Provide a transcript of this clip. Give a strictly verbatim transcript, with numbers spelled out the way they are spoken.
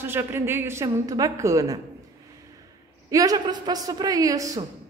De aprender e isso é muito bacana. E hoje a prof passou para isso.